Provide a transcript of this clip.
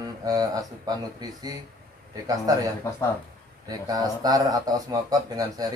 Asupan nutrisi Dekastar ya. Dekastar. Dekastar atau Osmocote dengan seri